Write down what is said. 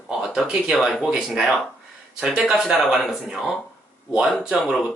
어떻게 기억하고 계신가요? 절대값이다라고 하는 것은요, 원점으로부터